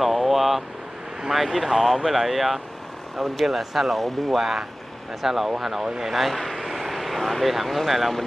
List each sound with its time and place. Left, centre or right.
0.0 s speech: centre
4.4 s speech: centre
6.1 s vehicle: centre
7.5 s speech: centre